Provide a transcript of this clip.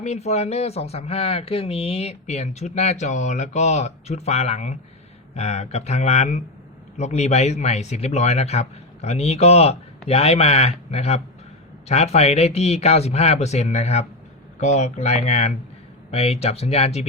Garmin Forerunner 235 เครื่องนี้เปลี่ยนชุดหน้าจอแล้วก็ชุดฝาหลัง กับทางร้าน ล็อกรีไบใหม่เสร็จเรียบร้อยนะครับ ตอนนี้ก็ย้ายมานะครับ ชาร์จไฟได้ที่ 95%นะครับ ก็รายงานไปจับสัญญาณ